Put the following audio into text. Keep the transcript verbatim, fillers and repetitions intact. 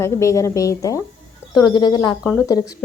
ಬೇಗನೆ ಬೇಯುತ್ತೆ. ತುರಿದಿರೋದೆಲ್ಲ ಹಾಕ್ಕೊಂಡು ತಿರುಗಿಸ್ಬಿಟ್ಟು.